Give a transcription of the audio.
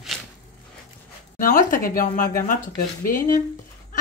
Una volta che abbiamo amalgamato per bene,